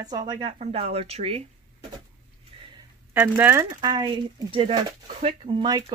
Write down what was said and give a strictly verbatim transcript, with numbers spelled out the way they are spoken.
That's all I got from Dollar Tree. And then I did a quick mic.